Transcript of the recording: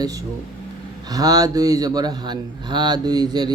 হু, হা দুই জবর হান, হা দুই জের।